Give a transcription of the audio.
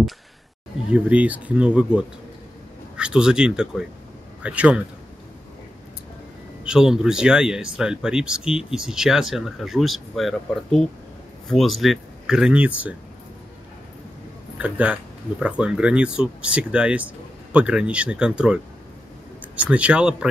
Еврейский Новый год. Что за день такой? О чем это? Шалом, друзья, я Исраэль Парибский, и сейчас я нахожусь в аэропорту возле границы. Когда мы проходим границу, всегда есть пограничный контроль. Сначала